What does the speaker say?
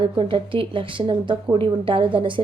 ఆదుకునేటట్టి లక్షణంతో కూడి ఉంటారు ధనుసు.